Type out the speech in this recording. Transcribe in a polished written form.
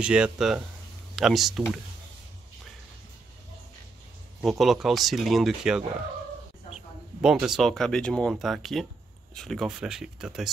Injeta a mistura. Vou colocar o cilindro aqui agora. Bom, pessoal, acabei de montar aqui. Deixa eu ligar o flash aqui que tá.